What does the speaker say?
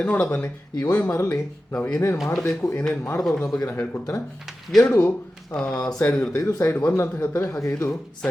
ನೋಡ ಬನ್ನಿ, ಈ OMR ಅಲ್ಲಿ ನಾವು ಏನೇನು ಮಾಡಬೇಕು, ಏನೇನು ಮಾಡಬಾರ್ದು ಅನ್ನೋ ಬಗ್ಗೆ ನಾನು ಹೇಳ್ಕೊಡ್ತೇನೆ. ಎರಡು ಸೈಡ್ ಇರುತ್ತೆ. ಇದು ಸೈಡ್ 1 ಅಂತ ಹೇಳ್ತೇವೆ, ಹಾಗೆ ಇದು ಸೈಡ್.